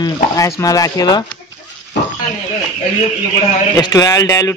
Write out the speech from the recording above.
आइसमा राखेर sterile dilute.